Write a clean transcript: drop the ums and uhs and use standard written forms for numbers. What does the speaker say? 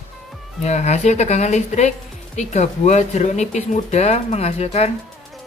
Ya, hasil tegangan listrik 3 buah jeruk nipis muda menghasilkan.